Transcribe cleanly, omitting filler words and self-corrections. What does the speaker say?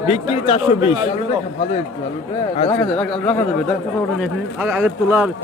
বিক্রি 420। ভালো একটু আলুটা রাখা যাবে, আগে তোলার।